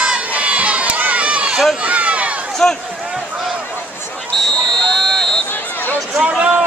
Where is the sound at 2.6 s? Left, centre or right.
Left.